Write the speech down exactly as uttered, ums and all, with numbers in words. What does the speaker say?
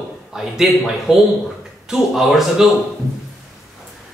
I did my homework two hours ago.